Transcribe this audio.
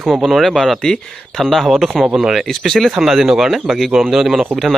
সোমাব নোৱাৰে বা ৰাতি ঠাণ্ডা হাৱাটো সোমাব নোৱাৰে, স্পেচিয়েলি ঠাণ্ডা দিনৰ কাৰণে। বাকী গৰম দিনত ইমান অসুবিধা নাই।